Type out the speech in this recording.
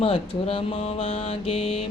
મથુરામાં વાગે.